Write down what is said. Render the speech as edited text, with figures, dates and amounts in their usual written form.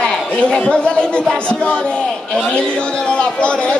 I després de la invitació de Emilio de Lola Flores,